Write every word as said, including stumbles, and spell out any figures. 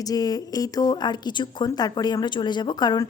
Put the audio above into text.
যে এই তো আর কিছুক্ষণ, তারপরেই আমরা চলে যাব, কারণ।